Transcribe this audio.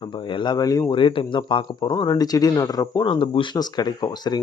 நம்ம எல்லா வேலையும் ஒரே டைம் தான் பார்க்க போகிறோம். 2 செடியும் நடுறப்போ அந்த புஷ்னஸ் கிடைக்கும். சரிங்களா?